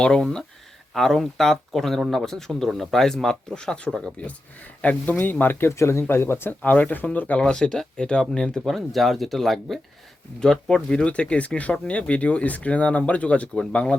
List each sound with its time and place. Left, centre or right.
0.0 s speech: centre
0.9 s speech: centre; by 5.6 s left
5.6 s speech: left
6.5 s speech: left
7.4 s speech: centre
8.6 s speech: centre
10.4 s speech: centre